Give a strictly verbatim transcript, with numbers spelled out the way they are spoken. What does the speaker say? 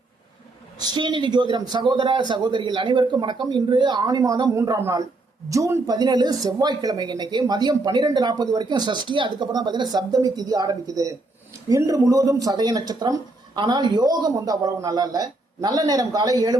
ஸ்ரீநிதி ஜோதிடம் சகோதர சகோதரிகள் அனைவருக்கும் வணக்கம். இன்று ஆனி மாதம் மூன்றாம் நாள், ஜூன் பதினேழு செவ்வாய்க்கிழமை. இன்னைக்கு மதியம் பன்னிரெண்டு நாற்பது வரைக்கும் சஷ்டி, அதுக்கப்புறம் தான் பார்த்தீங்கன்னா சப்தமி திதி ஆரம்பிக்குது. இன்று முழுவதும் சதய நட்சத்திரம். ஆனால் யோகம் வந்து அவ்வளவு நல்லா இல்லை. நல்ல நேரம் காலை ஏழு.